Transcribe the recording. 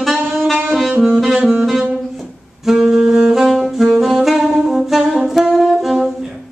Yeah.